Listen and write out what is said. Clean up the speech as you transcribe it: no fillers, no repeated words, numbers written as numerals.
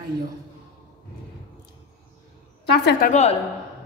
Aí, ó. Tá certo agora?